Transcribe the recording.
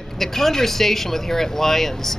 The conversation with Harriet Lyons.